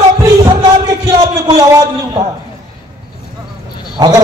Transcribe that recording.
अपनी ही सरकार के खिलाफ में कोई आवाज नहीं उठाया। अगर।